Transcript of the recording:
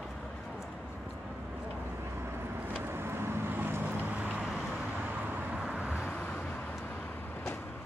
(no speech)